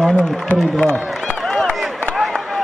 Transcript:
3-2.